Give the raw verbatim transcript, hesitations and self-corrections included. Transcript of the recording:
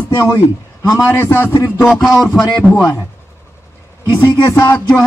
हुई, हमारे साथ सिर्फ धोखा और फरेब हुआ है। किसी के साथ जो है।